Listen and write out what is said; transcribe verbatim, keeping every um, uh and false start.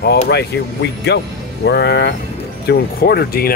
All right, here we go. We're doing quarter D.